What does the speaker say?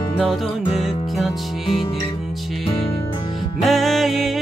너도 느껴지는지 매일.